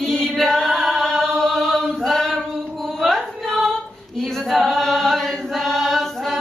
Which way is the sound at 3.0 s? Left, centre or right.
Centre.